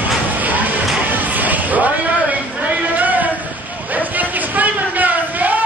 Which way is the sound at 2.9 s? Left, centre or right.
Right.